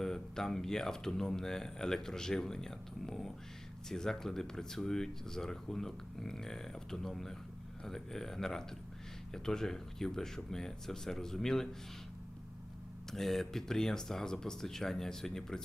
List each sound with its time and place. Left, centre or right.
0.0 s speech: centre
13.1 s speech: centre